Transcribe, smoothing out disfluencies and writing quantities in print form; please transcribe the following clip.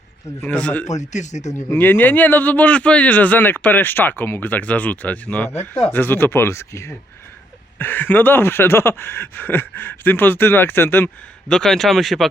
To już temat polityczny to nie będę. Nie, nie, nie, no to możesz powiedzieć, że Zenek Pereszczako mógł tak zarzucać, no. Zenek, tak. Ze Złotopolskich. No dobrze, no. Z tym pozytywnym akcentem dokończamy się.